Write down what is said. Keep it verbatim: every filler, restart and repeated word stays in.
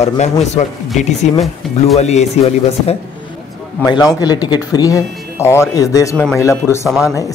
और मैं हूँ इस वक्त D T C में, ब्लू वाली ए सी वाली बस है। महिलाओं के लिए टिकट फ्री है और इस देश में महिला पुरुष समान है।